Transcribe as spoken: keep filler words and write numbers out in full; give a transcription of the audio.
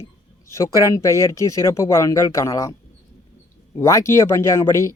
சுக்கிரன் பெயர்ச்சி சிறப்பு பலன்கள் காணலாம். வாக்கிய பஞ்சாங்கப்படி.